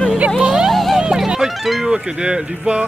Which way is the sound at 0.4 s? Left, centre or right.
Centre.